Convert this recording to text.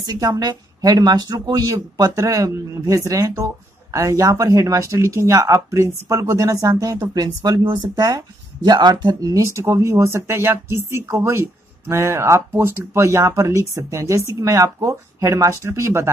जैसे कि हमने हेडमास्टर को ये पत्र भेज रहे हैं तो यहाँ पर हेडमास्टर लिखें, या आप प्रिंसिपल को देना चाहते हैं तो प्रिंसिपल भी हो सकता है, या अर्थनिस्ट को भी हो सकता है, या किसी को भी आप पोस्ट पर यहाँ पर लिख सकते हैं। जैसे कि मैं आपको हेडमास्टर पे ये बता।